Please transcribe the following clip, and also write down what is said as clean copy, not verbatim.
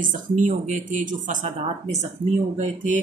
ज़ख्मी हो गए थे, जो फसादात में ज़ख्मी हो गए थे।